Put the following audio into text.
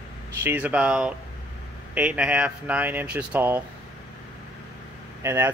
She's about 8.5, 9 inches tall. And